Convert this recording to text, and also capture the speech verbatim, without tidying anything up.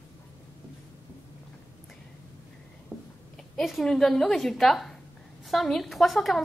Et ce qui nous donne le résultat, cinq mille trois cent quarante.